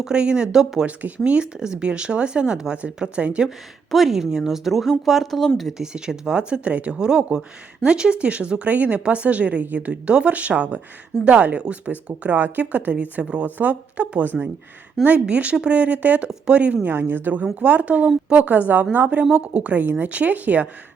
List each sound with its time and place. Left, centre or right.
0.0 s speech: centre
0.9 s speech: right
3.9 s speech: centre
5.7 s speech: centre
16.8 s a woman's voice: right
17.4 s speech: right
19.8 s speech: right
20.1 s speech: right